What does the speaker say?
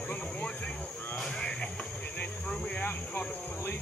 Under warranty. Right. And they threw me out and called the police.